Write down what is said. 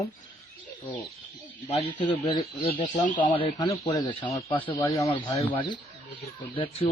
তো বাড়ি থেকে বেরিয়ে দেখলাম তো আমার এখানে পড়ে গেছে, আমার পাশে বাড়ি, আমার ভাইয়ের বাড়ি। তো দেখছি।